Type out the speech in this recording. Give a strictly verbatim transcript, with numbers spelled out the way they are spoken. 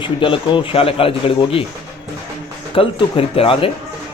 ವಿಶ್ವವಿದ್ಯಾಲಯಕ್ಕೋ ಶಾಲೆ ಕಾಲೇಜುಗಳಿಗೆ ಹೋಗಿ ಕಲಿತು ಕಲಿತಾರೆ. ಆದರೆ.